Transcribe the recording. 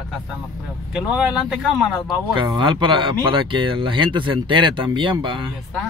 Acá estamos, creo. Que lo haga adelante cámaras, babos. Cabal, para que la gente se entere también, va. Ahí está.